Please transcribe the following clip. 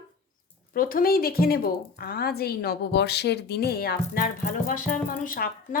প্রথমেই দেখে নেব আজ এই নববর্ষের দিনে আপনার ভালোবাসার মানুষ আপনার।